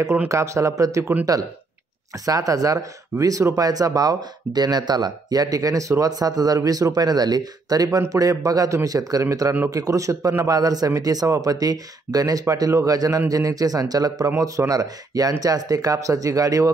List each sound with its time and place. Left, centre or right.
0.3 s speech: right